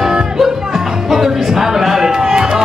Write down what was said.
Look, they're just having at it.